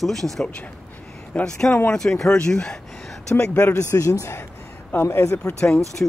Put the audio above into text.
Solutions Coach. And I just kind of wanted to encourage you to make better decisions as it pertains to